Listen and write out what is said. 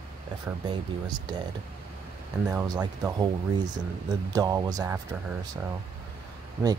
if her baby was dead. And that was like the whole reason the doll was after her, so it makes